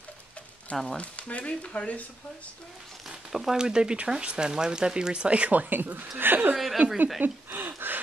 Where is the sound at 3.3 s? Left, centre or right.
Centre.